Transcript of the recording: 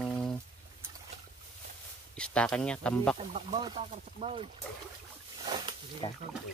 Istakan niya, tambak. Tambak ba? Takarsak ba?